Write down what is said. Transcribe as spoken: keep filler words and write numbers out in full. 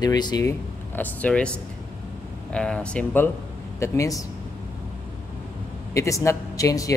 There is a asterisk uh, symbol. That means it is not changed yet.